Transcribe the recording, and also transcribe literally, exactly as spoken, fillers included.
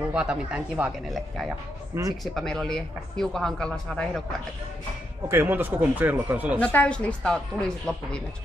Luvata mitään kivaa kenellekään ja mm. siksipä meillä oli ehkä hiukan hankala saada ehdokkaita. Okei, montas kokoomuksen ehdokkaan No täyslista tuli sitten loppuviimeksi.